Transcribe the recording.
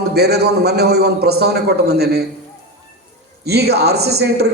ಬೇರೆದು ಒಂದು ಮೊನ್ನೆ ಹೋಗಿ ಒಂದು ಪ್ರಸ್ತಾವನೆ ಕೊಟ್ಟು ಬಂದೇನೆ. ಈಗ RC centre.